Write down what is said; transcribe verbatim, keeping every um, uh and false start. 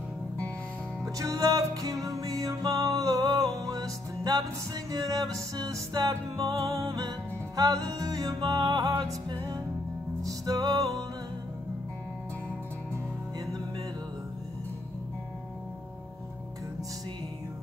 But your love came to me at my lowest, and I've been singing ever since that moment. Hallelujah, my heart's been stolen. In the middle of it, couldn't see you.